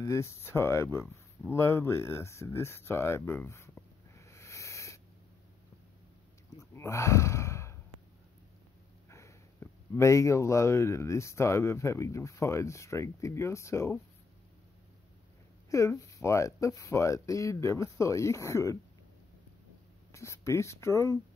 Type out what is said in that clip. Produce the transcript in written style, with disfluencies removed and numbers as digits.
In this time of loneliness, in this time of being alone, in this time of having to find strength in yourself and fight the fight that you never thought you could. Just be strong.